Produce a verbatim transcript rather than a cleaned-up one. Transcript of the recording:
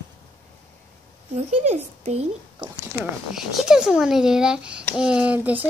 Look at this baby. Oh, he doesn't want to do that. And this is.